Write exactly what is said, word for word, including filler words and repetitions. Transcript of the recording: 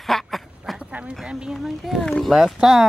Last time he's gonna be in my belly. Last time.